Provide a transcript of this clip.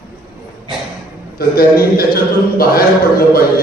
तर त्यांनी त्याच्यातून बाहेर पडलं पाहिजे.